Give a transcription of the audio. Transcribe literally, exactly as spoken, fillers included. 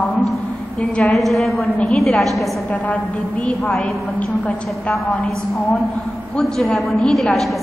लिंजाइल जो है वो नहीं तलाश कर सकता था, the bee hive, मक्खियों का छत्ता, on his own, खुद जो है वो नहीं तलाश कर।